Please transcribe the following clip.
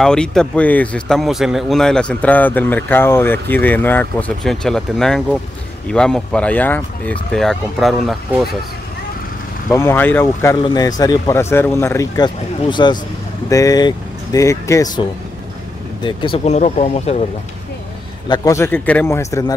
Ahorita pues estamos en una de las entradas del mercado de aquí de Nueva Concepción, Chalatenango, y vamos para allá a comprar unas cosas. Vamos a ir a buscar lo necesario para hacer unas ricas pupusas de queso. De queso con loroco vamos a hacer, ¿verdad? Sí. La cosa es que queremos estrenar.